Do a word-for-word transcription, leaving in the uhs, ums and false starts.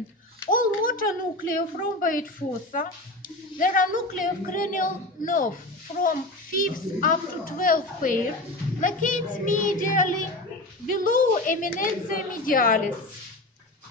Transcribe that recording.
All motor nuclei of rhomboid fossa, there are nuclei of cranial nerve from fifth up to twelfth pair, locates medially below eminentia medialis.